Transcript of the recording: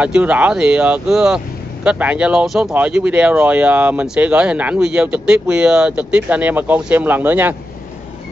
Chưa rõ thì cứ kết bạn Zalo, số điện thoại dưới video rồi mình sẽ gửi hình ảnh video trực tiếp cho anh em bà con xem lần nữa nha.